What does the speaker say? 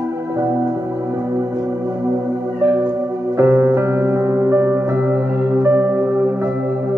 (no speech)